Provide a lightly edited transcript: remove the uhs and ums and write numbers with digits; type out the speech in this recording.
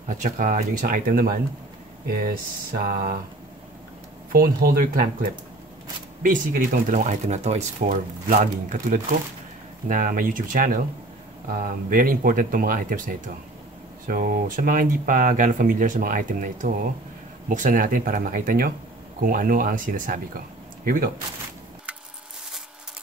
At saka yung isang item naman is phone holder clamp clip. Basically, itong dalawang item na to is for vlogging. Katulad ko na may YouTube channel, very important itong mga items na ito. So, sa mga hindi pa gaano familiar sa mga item na ito, buksan natin para makita nyo kung ano ang sinasabi ko. Here we go!